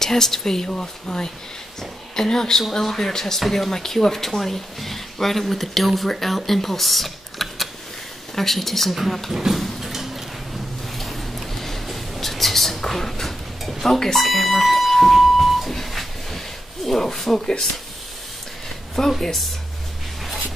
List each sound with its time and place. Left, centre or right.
0.0 s a woman's voice: centre
9.3 s speech: centre
9.6 s a sound: centre
18.9 s speech: centre